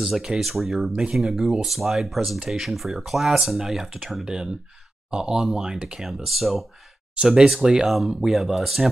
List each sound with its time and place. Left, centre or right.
0.0 s speech: centre
5.1 s speech: centre
6.0 s speech: centre
7.2 s speech: centre